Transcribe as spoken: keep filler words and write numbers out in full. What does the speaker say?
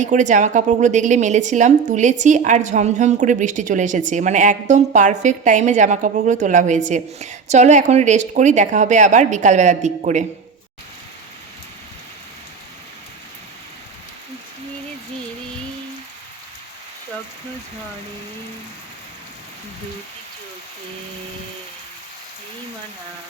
করে জামা কাপড়গুলো দেখলে মেলেছিলাম, তুলেছি আর ঝমঝম করে বৃষ্টি চলে এসেছে, মানে একদম পারফেক্ট টাইমে জামা কাপড়গুলো তোলা হয়েছে। চলো এখন রেস্ট করি, দেখা হবে আবার বিকালবেলার দিক করে। ঝিরি ঝিরি স্বপ্ন ঝরে দুটি চোখে সীমানা।